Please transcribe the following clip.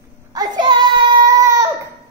Açık.